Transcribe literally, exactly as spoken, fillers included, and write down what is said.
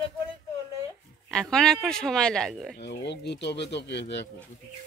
এখন এখন সময় লাগবে। ও গুঁতবে তোকে, দেখো।